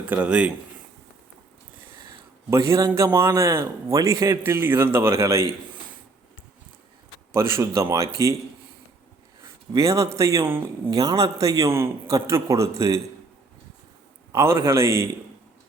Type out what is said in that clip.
இருக்கிறது. பகிரங்கமான வழிகேட்டில் இருந்தவர்களை பரிசுத்தமாக்கி வேதத்தையும் ஞானத்தையும் கற்றுக் கொடுத்து அவர்களை.